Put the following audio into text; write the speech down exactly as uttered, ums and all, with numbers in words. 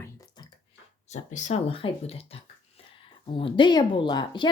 Так. Записала, хай буде так. О, де я була? Я